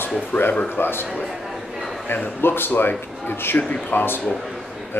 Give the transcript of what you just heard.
Forever classically. And it looks like it should be possible.